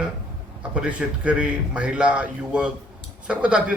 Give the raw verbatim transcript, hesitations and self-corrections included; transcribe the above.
आपले शेतकरी, महिला, युवक, सर्व जाती.